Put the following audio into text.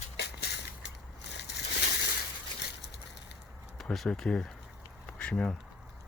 벌써 이렇게 보시면.